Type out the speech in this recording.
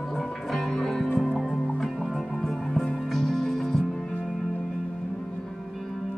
(no speech)